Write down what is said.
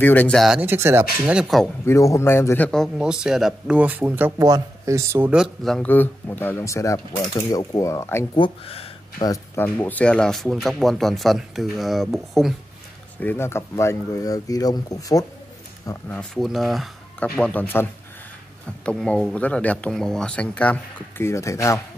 Review đánh giá những chiếc xe đạp chính hãng nhập khẩu. Video hôm nay em giới thiệu các mẫu xe đạp đua full carbon Exodus Ranger, một dòng xe đạp của thương hiệu của Anh Quốc, và toàn bộ xe là full carbon toàn phần, từ bộ khung đến là cặp vành rồi ghi đông của phốt là full carbon toàn phần. Tông màu rất là đẹp, tông màu xanh cam cực kỳ là thể thao.